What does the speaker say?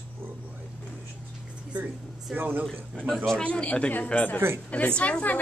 Worldwide relations. Period. We all know that. Both China and India I think we've had that. Great. And it's time for